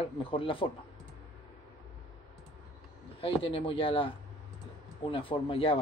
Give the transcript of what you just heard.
Mejor la forma. Ahí tenemos ya una forma ya.